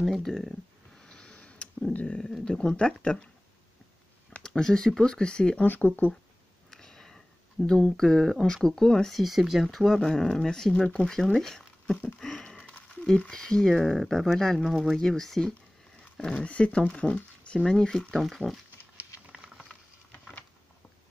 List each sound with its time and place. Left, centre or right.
0.2 s speech: centre
0.9 s a sound: centre
2.4 s speech: centre
4.4 s speech: centre
5.6 s speech: left
6.7 s sniff: centre
7.6 s speech: centre
9.1 s speech: centre
12.2 s a sound: centre
13.3 s speech: centre
16.4 s speech: left
17.6 s speech: centre
18.2 s speech: centre
19.3 s patter: right